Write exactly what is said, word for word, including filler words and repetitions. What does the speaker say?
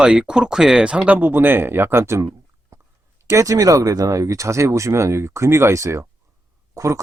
이 코르크의 상단 부분에 약간 좀 깨짐이라 그래야 되나, 여기 자세히 보시면 여기 금이가 있어요. 코르크.